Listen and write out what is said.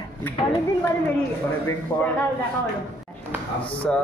অনেকদিন বাদে বেরিয়ে অনেকদিন পর দেখা হলো।